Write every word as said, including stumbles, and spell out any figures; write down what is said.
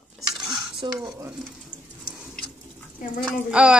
So, here, bring them over here. Oh,